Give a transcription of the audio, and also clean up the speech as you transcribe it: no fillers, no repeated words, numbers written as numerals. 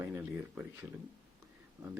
Final year పరీక్షలు.